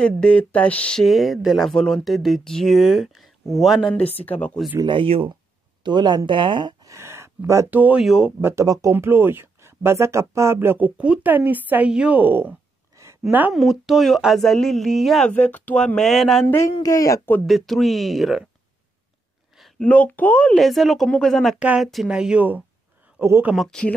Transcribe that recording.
Détaché de la volonté de Dieu, wana nde esika bakozwila yo. Tolanda bato oyo, bato ya bacomplot oyo baza capable ya kokutanisa yo na moto oyo azali lié avec toi, mais na ndenge ya kodétruire. Lokola eza eloko moko eza na kati na yo, okoyoka makila.